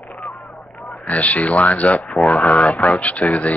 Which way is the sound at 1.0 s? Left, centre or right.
Left.